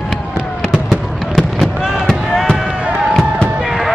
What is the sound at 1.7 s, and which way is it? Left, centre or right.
Fireworks, centre.